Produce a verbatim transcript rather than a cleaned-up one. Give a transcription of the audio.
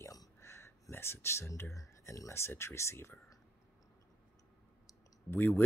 Message sender and message receiver. We will.